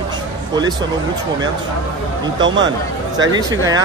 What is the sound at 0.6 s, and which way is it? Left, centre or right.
Speech, centre.